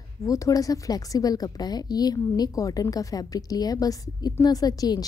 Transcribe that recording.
वो थोड़ा सा फ्लेक्सिबल कपड़ा है, ये हमने कॉटन का फैब्रिक लिया है, बस इतना सा चेंज।